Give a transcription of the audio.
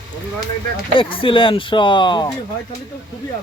Excellent shot.